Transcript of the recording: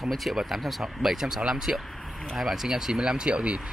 60 triệu và 765 triệu. Hai bản chênh nhau 95 triệu thì.